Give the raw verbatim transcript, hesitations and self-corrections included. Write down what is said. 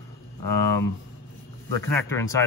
Um, the connector inside.